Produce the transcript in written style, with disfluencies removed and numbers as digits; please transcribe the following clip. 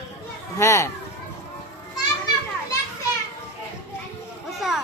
হ্যাঁ।